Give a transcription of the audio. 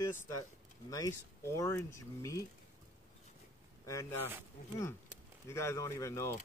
This, that nice orange meat, and you guys don't even know.